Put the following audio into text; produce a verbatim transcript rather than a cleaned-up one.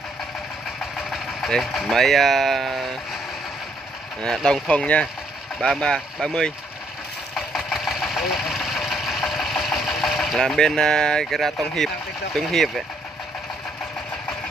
Đây, máy uh, Đồng Phong nha, ba ba ba mươi. Làm bên uh, gara Tông Hiệp, Tung Hiệp vậy.